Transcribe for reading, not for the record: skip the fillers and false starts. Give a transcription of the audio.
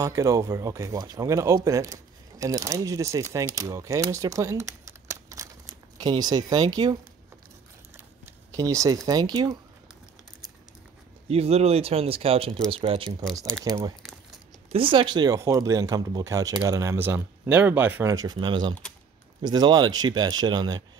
Knock it over. Okay, watch. I'm going to open it, and then I need you to say thank you, okay, Mr. Clinton? Can you say thank you? Can you say thank you? You've literally turned this couch into a scratching post. I can't wait. This is actually a horribly uncomfortable couch I got on Amazon. Never buy furniture from Amazon, because there's a lot of cheap-ass shit on there.